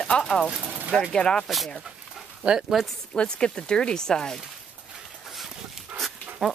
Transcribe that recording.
Uh-oh, better get off of there. Let's get the dirty side.